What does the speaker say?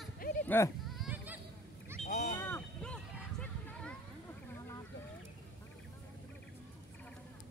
Nah.